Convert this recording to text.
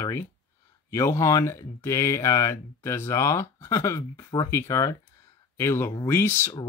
Johan Daza rookie card. A Luis